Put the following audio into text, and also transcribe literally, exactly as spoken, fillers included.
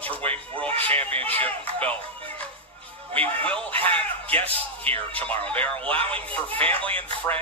Welterweight World Championship belt. We will have guests here tomorrow. They are allowing for family and friends.